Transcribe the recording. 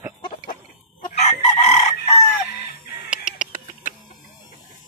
(no speech)